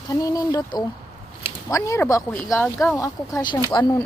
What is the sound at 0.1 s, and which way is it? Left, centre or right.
Speech, centre.